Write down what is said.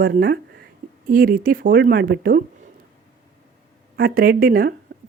ಈ ರೀತಿ ಫೋಲ್ಡ್ ಮಾಡಿಬಿಟ್ಟು ಆ ಥ್ರೆಡ್ಡಿನ.